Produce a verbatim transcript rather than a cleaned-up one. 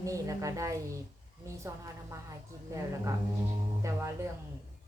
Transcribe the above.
นี่แล้วก็ได้มีช่องทางทำมาหากินแล้วแล้วก็ แต่ว่าเรื่อง